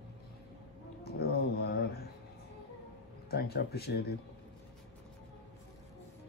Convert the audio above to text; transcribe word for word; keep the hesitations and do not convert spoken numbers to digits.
Oh, man. Thank you, I appreciate it.